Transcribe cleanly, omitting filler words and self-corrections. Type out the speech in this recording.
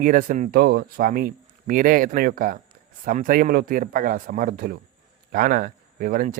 అంగిరసునితో, స్వామి, మీరే ఇతని యొక్క సంశయములు తీర్పగల సమర్థులు కాన వివరించ.